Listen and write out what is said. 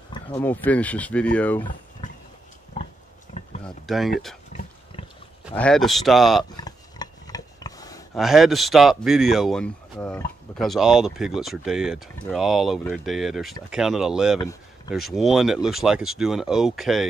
I'm gonna finish this video. God dang it. I had to stop. I had to stop videoing because all the piglets are dead. They're all over there dead. I counted 11. There's one that looks like it's doing okay.